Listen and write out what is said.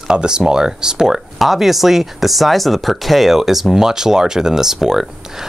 Of the smaller Sport. Obviously, the size of the Perkeo is much larger than the Sport.